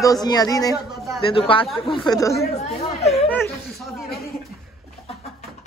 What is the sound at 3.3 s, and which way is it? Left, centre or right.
Speech, centre.